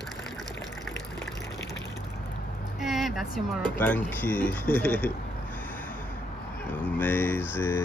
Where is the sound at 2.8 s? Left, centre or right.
Centre.